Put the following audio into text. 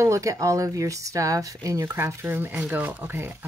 Look at all of your stuff in your craft room and go, okay, I